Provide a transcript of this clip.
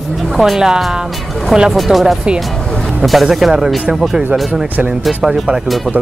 Con la fotografía. Me parece que la revista Enfoque Visual es un excelente espacio para que los fotógrafos